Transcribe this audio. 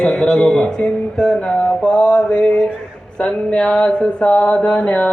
संत्रा झोपा. चिंतन व्हावे संन्यास साधन्या.